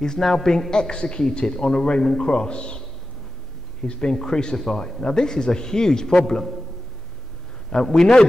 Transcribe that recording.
He's now being executed on a Roman cross. He's being crucified. Now this is a huge problem. We know